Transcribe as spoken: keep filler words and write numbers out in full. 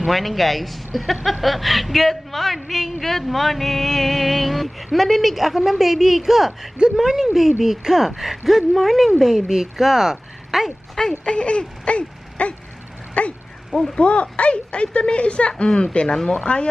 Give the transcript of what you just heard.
Morning, guys. Good morning, good morning. Narinig ako ng baby ko. Good morning, baby ko. Good morning, baby ko. Ay, ay, ay, ay, ay, ay, ay. Opo. Ay, ay, ito na yung isa. Mm, tinan mo. Ayaw.